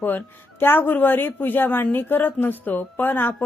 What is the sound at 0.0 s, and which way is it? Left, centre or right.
A woman's voice, left.